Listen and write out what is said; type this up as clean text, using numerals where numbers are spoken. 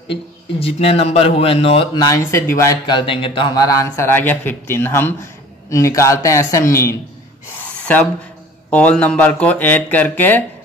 जितने नंबर हुए 9 से डिवाइड कर देंगे तो हमारा आंसर आ गया 15। हम निकालते हैं ऐसे मीन, सब ऑल नंबर को ऐड करके।